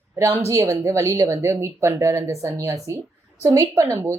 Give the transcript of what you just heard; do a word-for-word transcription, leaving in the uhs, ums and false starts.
ராம்ஜியை வந்து வழியில வந்து மீட் பண்றார் அந்த சன்னியாசி. ஸோ மீட் பண்ணும்போது.